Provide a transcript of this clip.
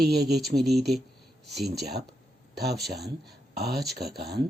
Geçmeliydi. Sincap, tavşan, ağaç kakan.